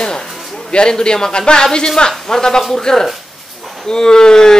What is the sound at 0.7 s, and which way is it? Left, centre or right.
Speech, left.